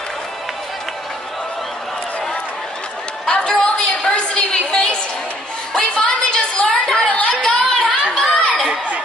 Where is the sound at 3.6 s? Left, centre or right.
Left.